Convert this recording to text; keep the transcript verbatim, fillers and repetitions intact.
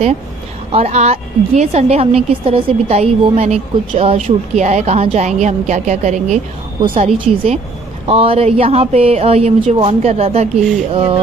और आ, ये संडे हमने किस तरह से बिताई वो मैंने कुछ शूट किया है, कहाँ जाएंगे हम, क्या क्या करेंगे, वो सारी चीज़ें। और यहाँ पे ये मुझे वार्न कर रहा था कि।